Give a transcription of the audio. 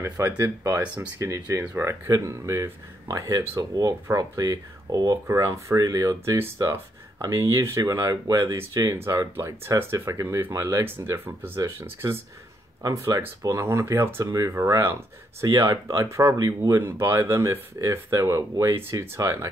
If I did buy some skinny jeans where I couldn't move my hips or walk properly or walk around freely or do stuff, I mean, usually when I wear these jeans, I would like test if I can move my legs in different positions, because I'm flexible and I want to be able to move around. So yeah, I probably wouldn't buy them if they were way too tight and I